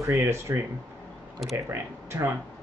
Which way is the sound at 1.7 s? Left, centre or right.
Right.